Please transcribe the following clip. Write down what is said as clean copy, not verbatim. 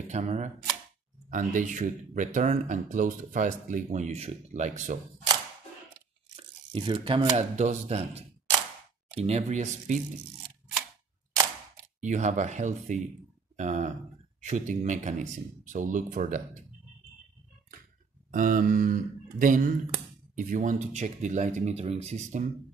Camera, and they should return and close fastly when you shoot, like so. If your camera does that in every speed, you have a healthy shooting mechanism, so look for that. Then, if you want to check the light metering system,